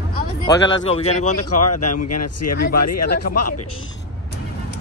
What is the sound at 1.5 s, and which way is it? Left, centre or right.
Speech, left.